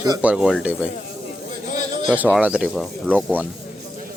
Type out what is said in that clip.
Super quality ભાઈ, 638 ભાવ, લોકવન.